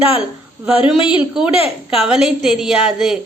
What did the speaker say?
வறுமையில் கூட கவலை தெரியாது.